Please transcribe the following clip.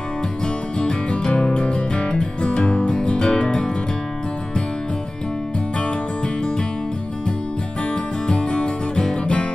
(no speech)